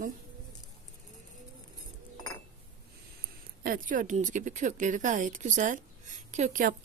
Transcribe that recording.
Evet, gördüğünüz gibi kökleri gayet güzel. Kök yaptı.